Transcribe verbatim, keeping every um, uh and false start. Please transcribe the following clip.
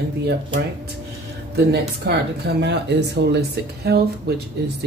In the upright. The next card to come out is Holistic Health, which is the